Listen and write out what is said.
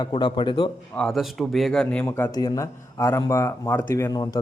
ಕೂಡ ಪಡೆದು ಆದಷ್ಟು ಬೇಗ ನೇಮಕಾತಿಯನ್ನು ಆರಂಭ ಮಾಡ್ತೀವಿ ಅನ್ನುವಂಥದ್ದು.